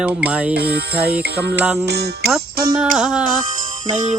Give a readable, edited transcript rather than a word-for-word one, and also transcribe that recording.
วใหม่ใช้กำลังพัฒนา ใน